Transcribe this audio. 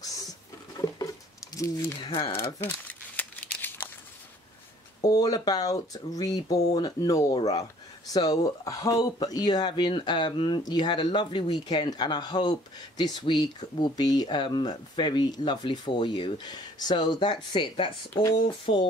We have All About Reborn Noorah. So I hope you're having you had a lovely weekend, and I hope this week will be very lovely for you. So that's it. That's all for.